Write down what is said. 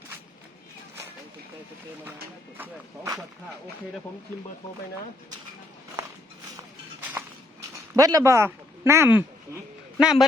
สนใจสเปรย์มานานนะกดด้วยสองขวดค่ะ โอเคเดี๋ยวผมพิมพ์เบอร์โทรไปนะ เบิดและบ่น้ำ น้ำเบิด